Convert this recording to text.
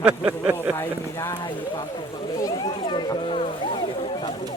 โรคภัยมีนะให้มีความสุขทุกคนเถิด